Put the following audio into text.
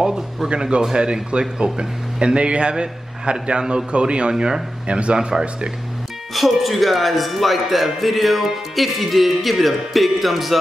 We're gonna go ahead and click open. And there you have it, how to download Kodi on your Amazon Fire Stick. Hope you guys liked that video. If you did, give it a big thumbs up.